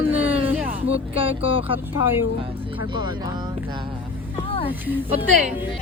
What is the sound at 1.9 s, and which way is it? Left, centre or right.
Speech, left.